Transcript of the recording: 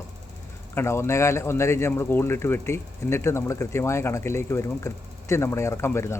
കണ്ടോ, 1.25 1.5 ഇഞ്ച് നമ്മൾ കൂടുതലിട്ട് വെട്ടി. എന്നിട്ട് നമ്മൾ കൃത്യമായ കണക്കിലേക്ക് വരുമ്പം കൃത്യം നമ്മുടെ ഇറക്കം വരുന്നതാണ്.